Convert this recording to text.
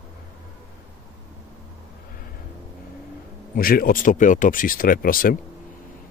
Může odstoupit od toho přístroje, prosím?